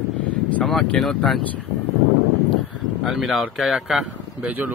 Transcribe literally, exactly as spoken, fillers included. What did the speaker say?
Estamos aquí en Otanche, al mirador que hay acá, bello lugar.